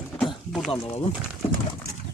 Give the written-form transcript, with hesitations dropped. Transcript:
Buradan da alalım.